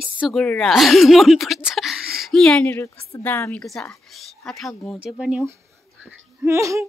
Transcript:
यसो गरेर हाल्नु मनपर्छ। यहाँनिर कस्तो दामीको छ, आथा घुचे पनि हो।